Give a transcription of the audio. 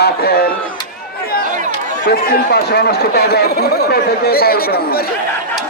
মাঠের দক্ষিণ পাশে অনুষ্ঠিত হবে দ্বিতীয় থেকে বল।